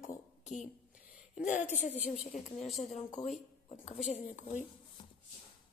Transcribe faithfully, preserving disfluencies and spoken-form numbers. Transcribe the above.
כי אם זה עלה תשע תשעים שקל, כנראה שזה לא מקורי, אני מקווה שזה מקורי.